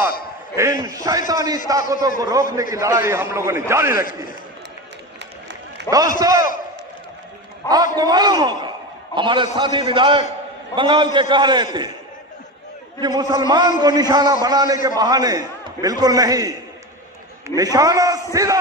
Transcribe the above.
इन शैतानी ताकतों को रोकने की लड़ाई हम लोगों ने जारी रखी है। दोस्तों, आपको मालूम होगा, हमारे साथी विधायक बंगाल के कह रहे थे कि मुसलमान को निशाना बनाने के बहाने, बिल्कुल नहीं, निशाना सीधा।